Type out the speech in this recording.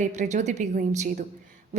പ്രചോദിപ്പിക്കുകയും ചെയ്തു.